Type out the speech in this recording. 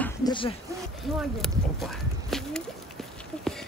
Держи. Ноги. Опа.